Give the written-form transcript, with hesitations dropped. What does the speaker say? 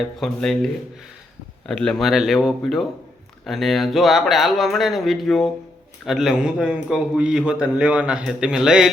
IPhone લઈ લે, એટલે મારે લેવો પડ્યો. અને જો આપણે હાલવા મળે ને વિડીયો, એટલે હું તો એમ કહું એ હોતન લેવાના છે, તમે લઈ.